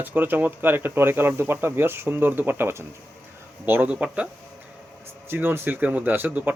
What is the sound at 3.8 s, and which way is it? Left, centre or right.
Speech, centre.